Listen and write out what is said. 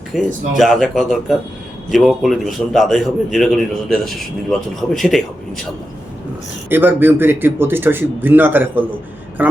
যা যা করা দরকার, যেভাবে করলে নির্বাচনটা আদায় হবে, যেভাবে নির্বাচনটা এদেশের নির্বাচন হবে, সেটাই হবে ইনশাল্লাহ। এবার বিএনপির একটি প্রতিষ্ঠাবার্ষিকী ভিন্ন আকারে হলো, কারণ।